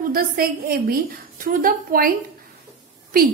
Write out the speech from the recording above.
To the seg AB through the point P.